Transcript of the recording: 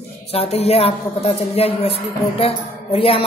साथ ही ये आपको पता चल गया USB port है और ये।